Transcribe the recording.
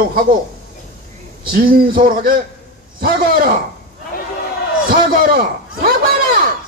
하고 진솔하게 사과하라! 사과하라! 사과하라!